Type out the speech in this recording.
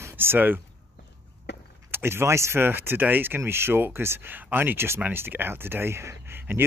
So advice for today, it's going to be short because I only just managed to get out today, and